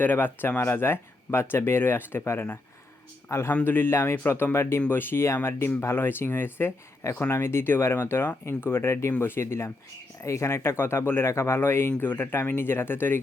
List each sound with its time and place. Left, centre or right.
0.0 s speech: left
3.5 s speech: left
3.9 s speech: left
4.2 s speech: left
5.2 s speech: left
9.2 s speech: left
10.2 s speech: left
11.9 s speech: left